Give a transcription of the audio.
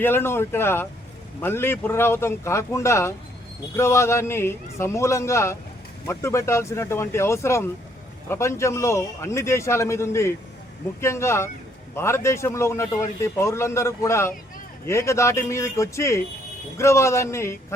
క్రియలను ఇక్కడ మళ్ళీ పునరావృతం కాకుండా ఉగ్రవాదాన్ని సమూలంగా మట్టుబెట్టాల్సినటువంటి అవసరం ప్రపంచంలో అన్ని దేశాల మీద ఉంది. ముఖ్యంగా భారతదేశంలో ఉన్నటువంటి పౌరులందరూ కూడా ఏకదాటి మీదకి వచ్చి ఉగ్రవాదాన్ని.